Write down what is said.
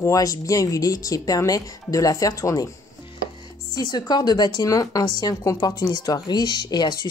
Rouage bien huilé qui permet de la faire tourner. Si ce corps de bâtiment ancien comporte une histoire riche et a su